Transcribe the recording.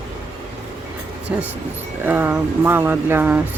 Це мала для.